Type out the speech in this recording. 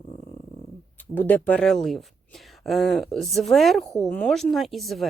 буде перелив. Зверху можна і зверху.